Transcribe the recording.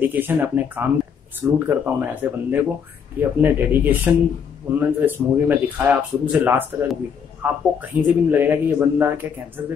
Dedication अपने काम, salute करता हूँ मैं ऐसे बंदे को कि अपने डेडिकेशन उन्होंने जो इस मूवी में दिखाया, आप शुरू से लास्ट तक मूवी आपको कहीं से भी नहीं लगेगा कि ये बंदा क्या कैंसर से।